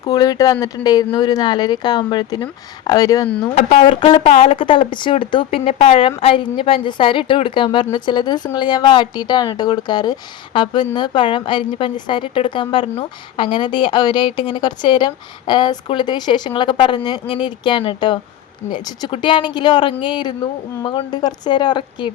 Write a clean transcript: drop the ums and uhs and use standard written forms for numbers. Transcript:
School വിട്ട് വന്നിട്ടുണ്ടായിരുന്നു. ഒരു 4:30 ആകുമ്പോഴത്തേനും അവർ വന്നു. അപ്പോൾ അവർക്കുള്ള പാലൊക്കെ തിളപ്പിച്ച് കൊടുത്തു. പിന്നെ പഴം അരിഞ്ഞ് പഞ്ചസാര ഇട്ട് കൊടുക്കാൻ പറഞ്ഞു. ചില ദിവസങ്ങളിൽ ഞാൻ വാട്ടിയിട്ടാണ് കേട്ടോ കൊടുക്കാറ്. അപ്പോൾ ഇന്ന് പഴം അരിഞ്ഞ് പഞ്ചസാര ഇട്ട് കൊടുക്കാൻ പറഞ്ഞു. അങ്ങനെ അവരായിട്ട് ഇങ്ങനെ കുറച്ച് നേരം സ്കൂളിലത്തെ വിശേഷങ്ങളൊക്കെ പറഞ്ഞ് ഇങ്ങനെ ഇരിക്കുകയാണ് കേട്ടോ. ചുച്ചുക്കുട്ടിയാണെങ്കിൽ ഉറങ്ങിയിരുന്നു. ഉമ്മ കൊണ്ട് കുറച്ച് നേരം ഉറക്കി.